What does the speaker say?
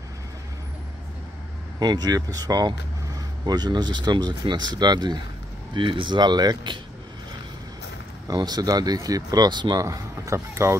Bom dia, pessoal. Hoje nós estamos aqui na cidade de Zalek. É uma cidade aqui próxima à capital